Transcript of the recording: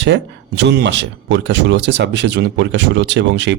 June মাসে পরীক্ষা শুরু হচ্ছে, 26শে জুনে পরীক্ষা শুরু হচ্ছে এবং সেই